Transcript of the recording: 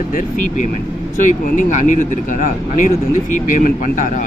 Their fee payment. So இப்போ வந்து இங்கே அனிருத் இருக்காரா? அனிருத் வந்து ஃபீ பேமெண்ட் பண்ணிட்டாரா?